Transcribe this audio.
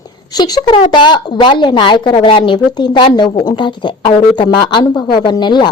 ಶಿಕ್ಷಕರಾದ ವಾಲ್ಯ ನಾಯಕರವರ ನಿವೃತ್ತಿಯಿಂದ ನೋವು ಉಂಟಾಗಿದೆ. ಅವರು ತಮ್ಮ ಅನುಭವವನ್ನೆಲ್ಲ